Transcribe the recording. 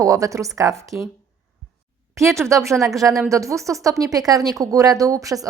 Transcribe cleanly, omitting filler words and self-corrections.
Połowę truskawki. Piecz w dobrze nagrzanym do 200 stopni piekarniku góra-dół przez